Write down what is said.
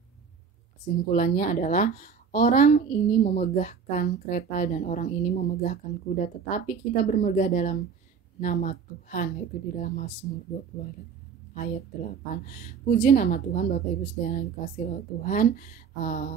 Kesimpulannya adalah orang ini memegahkan kereta dan orang ini memegahkan kuda, tetapi kita bermegah dalam nama Tuhan, yaitu di dalam Mazmur 20 ayat 8. Puji nama Tuhan, Bapak Ibu Saudara yang dikasihi oleh Tuhan.